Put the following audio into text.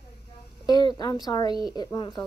I'm sorry, it won't focus.